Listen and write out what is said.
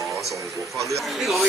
ส่งหัวข้อเรื่อง。